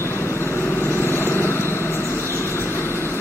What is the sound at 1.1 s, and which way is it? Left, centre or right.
Vehicle, left.